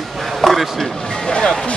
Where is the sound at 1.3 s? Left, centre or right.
Centre.